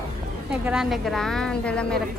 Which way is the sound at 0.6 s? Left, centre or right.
Centre.